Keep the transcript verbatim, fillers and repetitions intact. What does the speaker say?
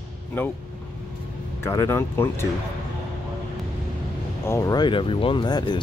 Nope. Got it on point two. All right, everyone, that is